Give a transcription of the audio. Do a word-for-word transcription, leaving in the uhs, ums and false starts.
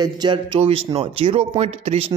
હજાર ચોવીસનો zero point ત્રીસ.